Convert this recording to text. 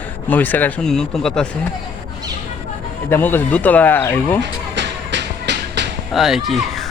মফিজ কাকার সুন্দর নতুন কথা আছে। এটা মূলত দোতলা আইব। কি।